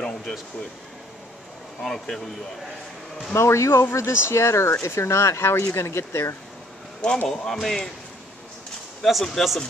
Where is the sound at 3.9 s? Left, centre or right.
Left.